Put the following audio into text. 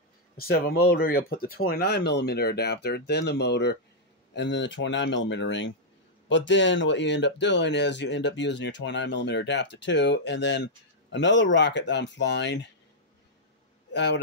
Instead of a motor, you'll put the 29 millimeter adapter, then the motor, and then the 29 millimeter ring. But then what you end up doing is you end up using your 29 millimeter adapter too, and then another rocket that I'm flying, I would